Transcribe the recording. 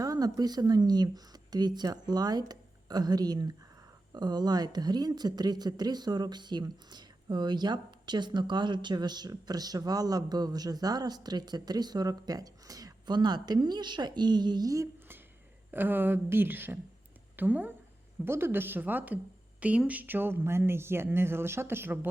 Написано ні. Дивіться, Light Green. Light Green — це 3347. Я б, чесно кажучи, пришивала б вже зараз 3345. Вона темніша і її більше. Тому буду дошивати тим, що в мене є. Не залишати ж роботу.